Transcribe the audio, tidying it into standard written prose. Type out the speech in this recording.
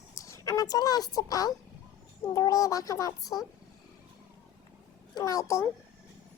আমরা চলে আসছি প্রায়, দূরে দেখা যাচ্ছে লাইটিং।